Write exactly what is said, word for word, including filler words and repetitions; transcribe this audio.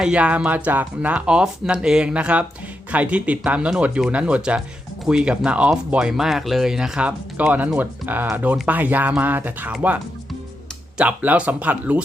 ยามาจากนาออฟนั่นเองนะครับ ใครที่ติดตามน้าหนวดอยู่น้าหนวดจะคุยกับนาออฟบ่อยมากเลยนะครับ ก็น้าหนวดโดนป้ายยามาแต่ถามว่า จับแล้วสัมผัสรู้